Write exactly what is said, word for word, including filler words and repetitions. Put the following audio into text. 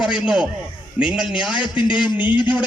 പറയുന്നു, നിങ്ങൾ ന്യായത്തിന്റെയും നീതിയുടെ.